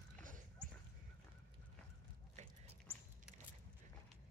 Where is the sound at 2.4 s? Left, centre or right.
Right.